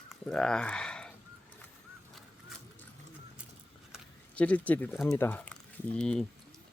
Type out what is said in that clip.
으아, 찌릿찌릿합니다. 이.